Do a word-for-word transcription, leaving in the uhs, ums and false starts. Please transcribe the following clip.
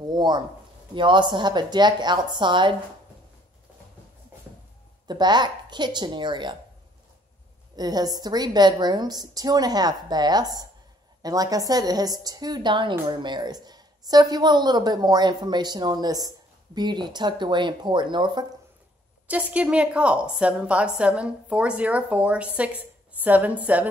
Warm. You also have a deck outside the back kitchen area. It has three bedrooms, two and a half baths, and like I said, it has two dining room areas. So if you want a little bit more information on this beauty tucked away in Port Norfolk, just give me a call, seven five seven, four zero four, six seven seven.